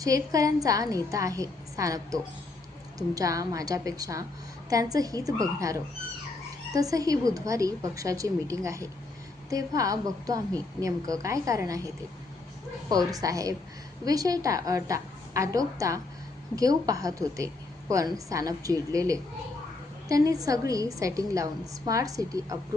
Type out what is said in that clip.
शेतकऱ्यांचा नेता आहे सानप तो. तुमच्या माझ्यापेक्षा त्यांचं हित बघणारं. तसंही बुधवारी पक्षाची मीटिंग आहे. तेव्हा बघतो आम्ही नेमकं काय कारण आहे ते. पौरसाहेब विषय आटोपता घेऊ पाहत होते. पण सानप चिडलेले. त्यांनी सगळी सेटिंग लावून smart city approve.